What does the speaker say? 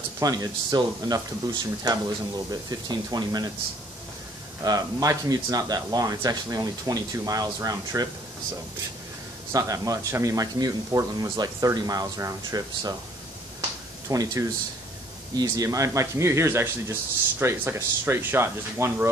Plenty. It's still enough to boost your metabolism a little bit, 15, 20 minutes. My commute's not that long. It's actually only 22 miles round trip, so it's not that much. I mean, my commute in Portland was like 30 miles round trip, so 22's easy. And my commute here is actually just straight. It's like a straight shot, just one road.